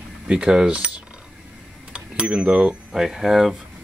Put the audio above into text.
Because even though I have